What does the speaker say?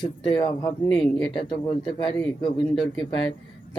অভাব নেই, এটা তো বলতে পারি গোবিন্দর কৃপায়।